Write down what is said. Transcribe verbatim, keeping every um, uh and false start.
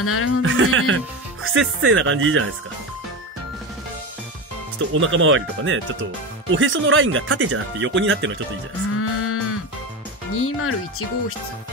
なるほどね。不節制な感じいいじゃないですか。ちょっとお腹周りとかね、ちょっとおへそのラインが縦じゃなくて横になってるのちょっといいじゃないですか。うーん。にーまるいち号室。